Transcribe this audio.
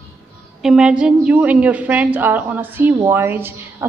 Imagine you and your friends are on a sea voyage. A